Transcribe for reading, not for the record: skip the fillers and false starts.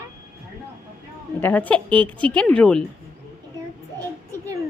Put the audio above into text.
এটা হচ্ছে egg chicken roll. এটা হচ্ছে এগ চিকেন।